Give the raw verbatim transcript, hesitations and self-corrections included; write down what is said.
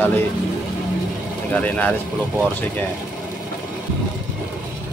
Kali sekali nari sepuluh porsi kayak.